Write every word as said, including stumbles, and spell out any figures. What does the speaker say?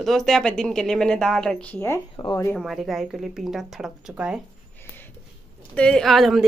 तो दोस्तों यहाँ पे दिन के लिए मैंने दाल रखी है और ये हमारी गाय के लिए पींडा थड़क चुका है। तो आज हम।